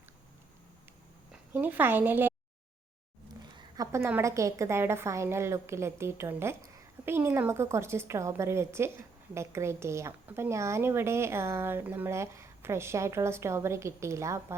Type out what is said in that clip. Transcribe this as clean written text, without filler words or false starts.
ഇനി ഫൈനൽ അപ്പം നമ്മുടെ കേക്ക് ഇതാ ഫൈനൽ ലുക്കിലെത്തിയിട്ടുണ്ട്. അപ്പോൾ ഇനി നമുക്ക് കുറച്ച് സ്ട്രോബെറി വെച്ച് ഡെക്കറേറ്റ് ചെയ്യാം. അപ്പം ഞാനിവിടെ നമ്മളെ ഫ്രഷ് ആയിട്ടുള്ള സ്ട്രോബെറി കിട്ടിയില്ല. അപ്പോൾ